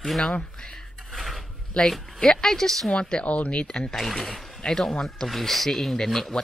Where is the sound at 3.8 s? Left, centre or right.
Centre.